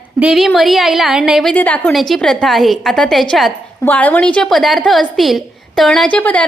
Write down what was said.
देवी मरीआईला नैवेद्य दाखवण्याची प्रथा आहे. आता त्याच्यात वाळवणीचे पदार्थ असतील, तळणाचे पदार्थ.